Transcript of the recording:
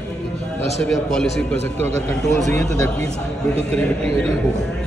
ऐसे भी आप कॉल रिसीव कर सकते हो। अगर कंट्रोल्स नहीं है तो that means Bluetooth connectivity होगा।